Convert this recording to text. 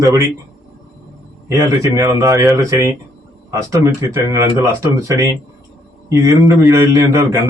ஏழரை சனி நடந்தால் ஏழரை சனி, அஷ்டமி சனி நடந்தால் அஷ்டமி சனி, இது இரண்டும் இல்லை என்றால் கண்ட.